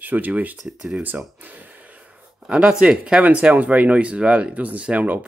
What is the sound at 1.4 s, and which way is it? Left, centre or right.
Speech, right.